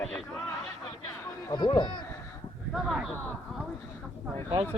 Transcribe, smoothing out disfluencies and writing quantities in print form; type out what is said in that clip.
Pawulo. Palce.